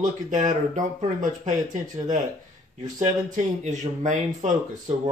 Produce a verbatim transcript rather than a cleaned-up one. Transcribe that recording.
Look at that or don't pretty much pay attention to that. Your seventeen is your main focus. So we're